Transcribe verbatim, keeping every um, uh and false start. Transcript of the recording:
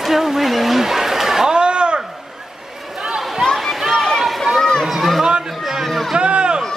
Still winning. Arm! Come on, Nathaniel, go!